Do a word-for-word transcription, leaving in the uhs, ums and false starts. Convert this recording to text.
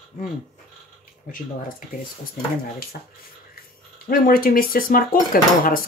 М-м. Очень болгарский перец вкусный, мне нравится. Вы можете вместе с морковкой болгарский.